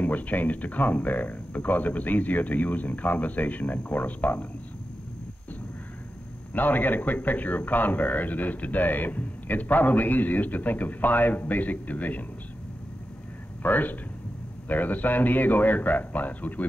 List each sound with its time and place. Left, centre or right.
0.0 s a man's voice: left
6.5 s a man's voice: left
13.6 s a man's voice: left